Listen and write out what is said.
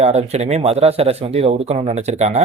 ஆரம்பிச்சதுமே மதராஸ் அரசு வந்து இதை ஒடுக்கணும்னு நினைச்சிருக்காங்க.